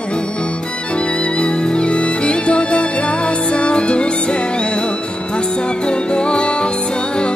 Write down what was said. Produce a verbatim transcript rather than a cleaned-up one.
E toda graça do céu passa por nossa.